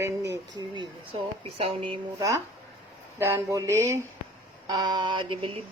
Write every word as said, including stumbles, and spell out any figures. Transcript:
Ni kiwi. So pisau ni murah dan boleh uh, dibeli.